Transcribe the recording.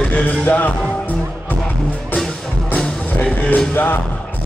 Take it down. Take it down.